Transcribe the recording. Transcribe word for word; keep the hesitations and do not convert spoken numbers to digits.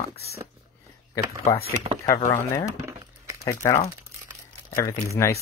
Got the plastic cover on there. Take that off. Everything's nice.